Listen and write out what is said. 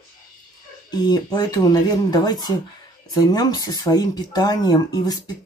И поэтому, наверное, давайте займемся своим питанием и воспитанием.